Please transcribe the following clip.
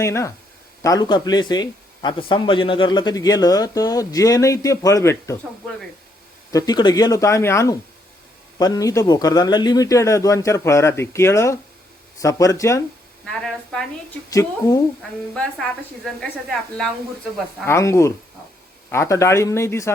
नाही ना, तालुका प्लेस आहे. आता संभाजीनगरला कधी गेलं तर जे नाही ते फळ भेटतं. सगळं भेट. तर तिकडे गेलो तर आम्ही आणू, पण इथं भोकरदनला लिमिटेड दोन चार फळं राहते, केळं, सफरचंद, नारळाचं पाणी, चिक्कू. चिक्कू. आणि बस. आता सीझन कशाचं आहे आपलं? अंगूरचं बस. अंगूर. हो. आता डाळिंब नाही दिसा.